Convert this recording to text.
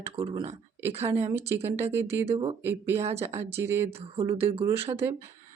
করব না। এখানে আমি চিকেনটাকে দিয়ে দেবো এই পেঁয়াজ আর জিরে হলুদের গুঁড়োর সাথে।